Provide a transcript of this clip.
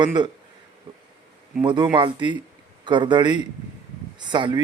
Madhumalti, कर्दळी, Salvi.